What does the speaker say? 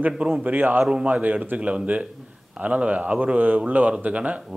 வெங்கட் பிரபுவும் பெரிய ஆர்வமாக இதை எடுத்துக்கல வந்து. அதனால் அவர் உள்ளே வர்றதுக்கான.